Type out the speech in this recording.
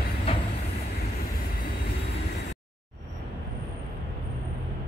(no speech)